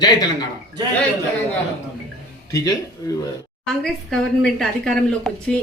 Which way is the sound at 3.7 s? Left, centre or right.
Centre.